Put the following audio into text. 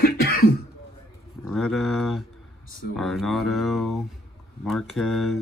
Moreta, Arenado, Marquez.